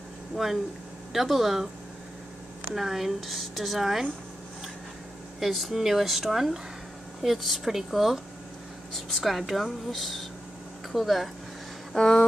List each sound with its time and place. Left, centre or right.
0.4 s speech: centre
2.7 s speech: centre
5.4 s speech: centre
11.9 s a sound: centre